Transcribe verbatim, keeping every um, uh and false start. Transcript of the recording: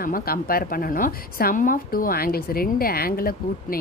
நம்ம கம்பேர் பண்ணணும். Some of two angles, ரெண்டு ஆங்கிளை கூட்டினீங்க.